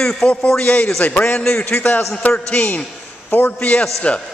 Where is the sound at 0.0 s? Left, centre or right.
Centre.